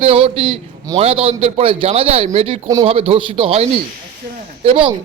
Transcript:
দেহটি ময়নাতদন্তের পরে জানা যায় মেয়েটির কোনোভাবে ধর্ষিত হয়নি এবং।